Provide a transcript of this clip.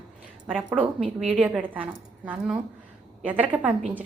మరి అప్పుడు మీకు వీడియో పెడతాను. నన్ను ఎదరికి పంపించిన.